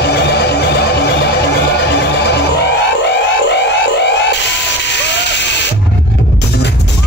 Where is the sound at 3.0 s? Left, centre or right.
Left.